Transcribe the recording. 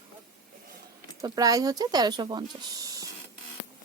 তো প্রাইস হচ্ছে 1350।